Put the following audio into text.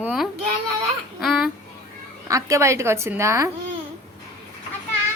అక్కే బయటకు వచ్చిందా?